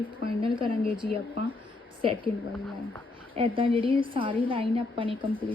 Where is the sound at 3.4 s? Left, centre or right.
Right.